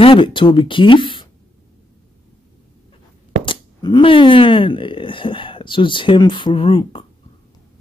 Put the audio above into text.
Damn it, Toby Keith. Man, so it's him, Farouk.